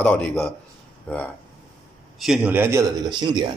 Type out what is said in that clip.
到这个，是吧？行星连接的这个星点。